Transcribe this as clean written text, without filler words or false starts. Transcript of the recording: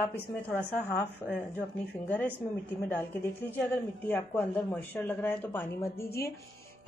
आप इसमें थोड़ा सा हाफ जो अपनी फिंगर है इसमें मिट्टी में डाल के देख लीजिए। अगर मिट्टी आपको अंदर मॉइस्चर लग रहा है तो पानी मत दीजिए।